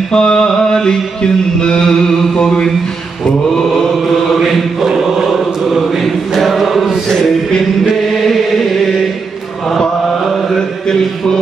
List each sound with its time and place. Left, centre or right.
0.1 s mantra: centre
4.3 s chant: centre
7.9 s chant: centre
9.7 s mantra: centre
10.5 s a sound: centre